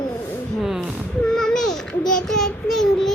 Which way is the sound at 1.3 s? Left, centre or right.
Centre.